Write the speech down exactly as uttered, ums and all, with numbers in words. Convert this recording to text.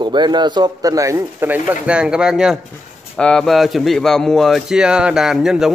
Của bên shop Tân Ánh, Tân Ánh Bắc Giang các bác nhá. À, chuẩn bị vào mùa chia đàn nhân giống.